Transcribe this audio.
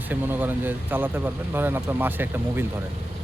মনে করেন যে চালাতে পারবেন। ধরেন আপনার মাসে একটা মোবিল ধরেন।